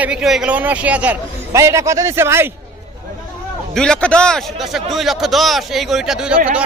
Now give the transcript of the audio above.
বিক্রি হয়ে গেল ৭৯,০০০। ভাই এটা কত দিচ্ছে ভাই? 2,10,000। দর্শক 2,10,000, এই গরুটা 2,10,000।